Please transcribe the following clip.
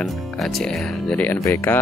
KCl. Jadi NPK